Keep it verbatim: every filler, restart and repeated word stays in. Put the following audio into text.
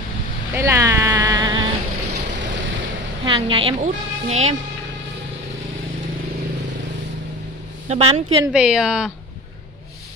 Đây là hàng nhà em út, nhà em. Nó bán chuyên về uh,